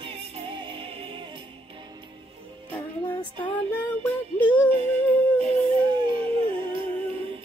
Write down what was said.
I wanna start love with new.